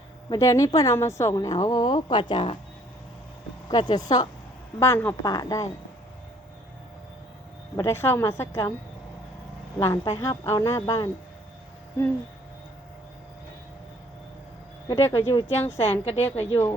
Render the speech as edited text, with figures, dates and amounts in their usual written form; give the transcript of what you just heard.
บ่าเดี่ยวนี้เปิ้นเอามาส่งเนี่ย โอ้โห กว่าจะเซาะบ้านเฮาปะได้ บ่ได้เข้ามาสักกำ หลานไปฮับเอาหน้าบ้าน ก็เดี๋ยวก็อยู่เจียงแสน ก็เดี๋ยวก็อยู่